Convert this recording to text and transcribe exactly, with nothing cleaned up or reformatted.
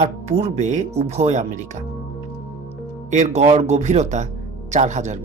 আর পূর্বে উভয় আমেরিকা। এর গড় গভীরতা চার হাজার।